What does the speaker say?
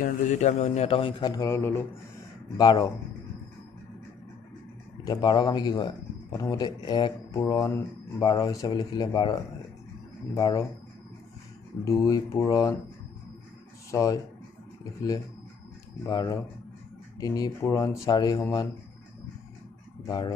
যদি আমি অন্য এটা সংখ্যা ধৰক ল'লোঁ 12, এতিয়া 12ক আমি কি কয়, প্ৰথমতে 1 পূৰণ 12 হিচাপে লিখিলে 12, 12, 2 পূৰণ 6 লিখিলে 12, 3 পূৰণ 4 সমান 12।